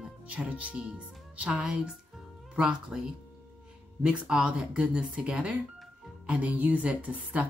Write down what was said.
Cheddar cheese, chives, broccoli. Mix all that goodness together and then use it to stuff.